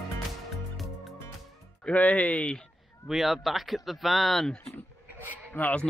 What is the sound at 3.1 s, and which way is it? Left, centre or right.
Speech, centre.